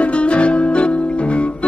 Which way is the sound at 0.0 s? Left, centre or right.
Left.